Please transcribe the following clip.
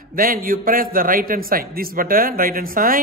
Then you press the right hand side, this button, right hand side.